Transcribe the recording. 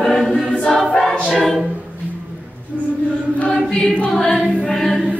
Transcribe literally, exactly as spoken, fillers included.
Lose affection for people and friends.